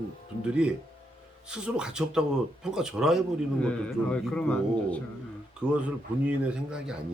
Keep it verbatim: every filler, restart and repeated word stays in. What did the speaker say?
분들이 스스로 가치 없다고 평가 절하해버리는 것도 좀 예, 아, 그러면 안 있고 되죠. 예. 그것을 본인의 생각이 아닌.